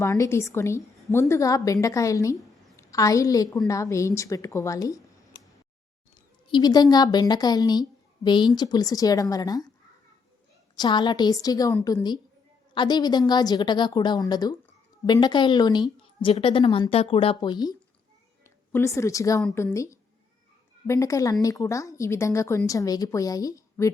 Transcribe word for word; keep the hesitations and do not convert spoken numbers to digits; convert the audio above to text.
బాండి తీసుకొని ముందుగా బెండకాయల్ని ఆయిల్ లేకుండా వేయించి పెట్టుకోవాలి. ఈ విధంగా బెండకాయల్ని వేయించి పులుసు చేయడం వలన చాలా టేస్టీగా ఉంటుంది. అదేవిధంగా జిగటగా కూడా ఉండదు. బెండకాయల్లోని జిగటదనం అంతా కూడా పోయి పులుసు రుచిగా ఉంటుంది. బెండకాయలు అన్నీ కూడా ఈ విధంగా కొంచెం వేగిపోయాయి. వీటి.